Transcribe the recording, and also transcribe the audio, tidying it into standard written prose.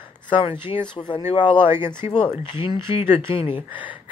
Summon Genius with a new ally against evil, Gingy the Genie.